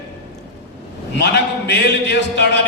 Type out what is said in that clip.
మనకు మేలు చేస్తాడని.